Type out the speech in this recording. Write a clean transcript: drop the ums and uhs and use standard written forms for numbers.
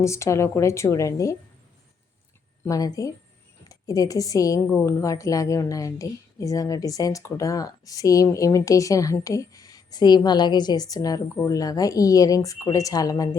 ఇన్స్టాలో కూడా చూడండి మనది. ఇదైతే సేమ్ గోల్డ్ వాటిలాగే ఉన్నాయండి. నిజంగా డిజైన్స్ కూడా సేమ్ ఇమిటేషన్ అంటే సేమ్ అలాగే చేస్తున్నారు గోల్డ్ లాగా. ఈ ఇయర్ రింగ్స్ కూడా చాలామంది.